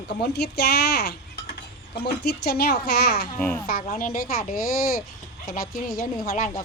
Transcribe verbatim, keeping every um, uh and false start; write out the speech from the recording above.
กมลทิพย์จ้า กมลทิพย์ Channel ค่ะ อืม ฝากเราเนี่ยด้วยค่ะ เด้อสำหรับที่นี่เจ้าหนุ่ยหัวล้านกับ